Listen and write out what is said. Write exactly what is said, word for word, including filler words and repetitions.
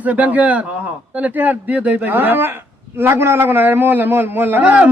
ব্যাংকের, তাহলে টেহার দিয়ে দেই ভাই। লাগবো না, লাগবো না, mobile mobile mobile লাগবো না।